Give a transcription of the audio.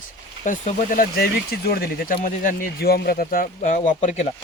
पण सोबत त्याला जैविकची जोड दिली, त्याच्यामध्ये त्यांनी जीवामृताचा वापर केला.